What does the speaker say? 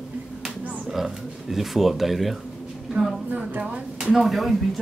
Is it full of diarrhea? No. No, that one. No, that one is.